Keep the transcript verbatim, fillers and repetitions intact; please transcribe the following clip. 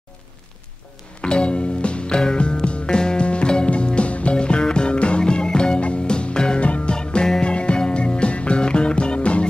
(no speech)